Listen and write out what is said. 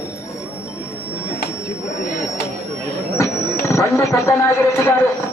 బండి పెద్ద నాగిరెడ్డి గారు.